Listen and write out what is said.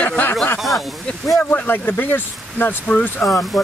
We have what, like the biggest, not spruce, what,